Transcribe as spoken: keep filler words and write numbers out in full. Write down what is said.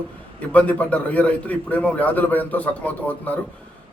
ఇబ్బంది పడ్డ రొయ్య రైతులు ఇప్పుడేమో వ్యాధుల భయంతో సతమతం అవుతున్నారు.